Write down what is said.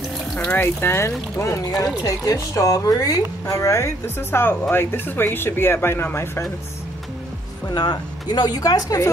All right, then, boom, you're gonna take your strawberry. All right, this is how, like, this is where you should be at by now, my friends. We're not, you know, you guys can feel